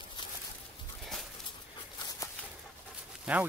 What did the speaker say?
Now we